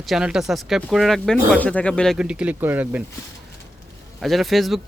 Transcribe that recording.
চ্যানেলটা সাবস্ক্রাইব করে রাখবেন, পাশে থাকা বেল আইকনটি ক্লিক করে রাখবেন। আর যারা ফেসবুক